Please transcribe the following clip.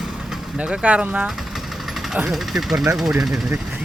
ഇതൊക്കെ കറന്ന ടിപ്പറിന്റെ കൂടിയുണ്ട്.